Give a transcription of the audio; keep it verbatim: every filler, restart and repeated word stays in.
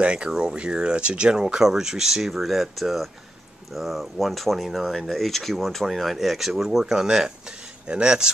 Anchor over here. That's a general coverage receiver, that uh, uh, one twenty-nine, the H Q one twenty-nine X. It would work on that. And that's